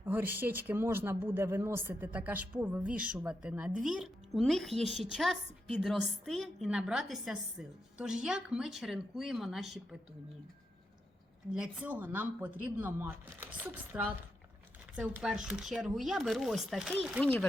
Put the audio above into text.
Горщечки можна буде виносити та кашпо вивішувати на двір. У них є ще час підрости і набратися сил. Тож як ми черенкуємо наші петунії? Для цього нам потрібно мати субстрат. Це в першу чергу я беру ось такий універсальний.